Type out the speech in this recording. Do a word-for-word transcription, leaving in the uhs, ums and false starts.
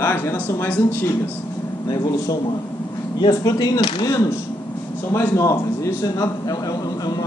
Elas são mais antigas na evolução humana. E as proteínas menos são mais novas. E isso é, nada, é, é, é uma